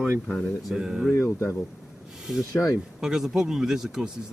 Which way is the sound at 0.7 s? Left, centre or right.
Centre.